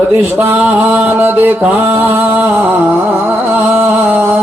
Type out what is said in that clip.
अधिष्ठान देखा.